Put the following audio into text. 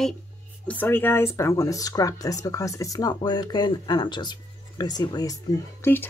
Sorry guys, but I'm going to scrap this because it's not working and I'm just basically wasting the